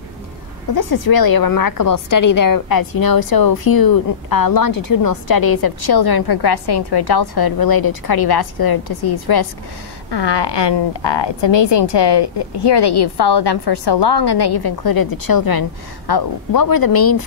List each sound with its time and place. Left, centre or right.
0.7 s a woman's voice: left
10.1 s a woman's voice: left